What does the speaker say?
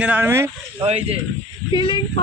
Army. ওই যে। Feeling.